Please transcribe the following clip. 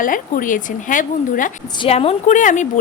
করিয়েছেন। হ্যাঁ বন্ধুরা, যেমন করে আমি